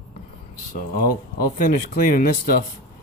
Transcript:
So I'll finish cleaning this stuff.